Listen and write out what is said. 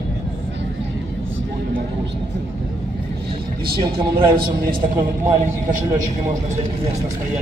Будем о грустном. И всем, кому нравится, у меня есть такой вот маленький кошелечек, и можно взять место стоять.